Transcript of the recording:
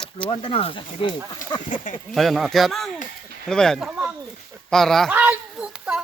Luwan ta na. Sige. Ayan, naakyat. Ano ba yan? Para? Ay, puta!